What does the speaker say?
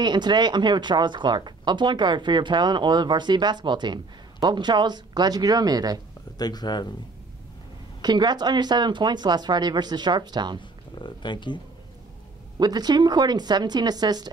And today I'm here with Charles Clark, a point guard for your Pearland Oilers varsity basketball team. Welcome, Charles. Glad you could join me today. Thank you for having me. Congrats on your 7 points last Friday versus Sharpstown. Thank you. With the team recording 17 assists